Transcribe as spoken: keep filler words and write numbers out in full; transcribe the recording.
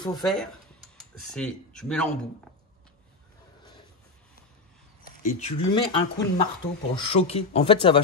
Faut faire, c'est tu mets l'embout et tu lui mets un coup de marteau pour le choquer. En fait, ça va.